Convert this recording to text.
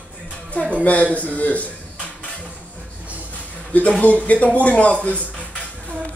What type of madness is this? Get them booty monsters.